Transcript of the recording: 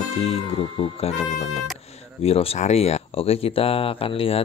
Di Grobogan teman-teman, Wirosari ya. Oke, kita akan lihat.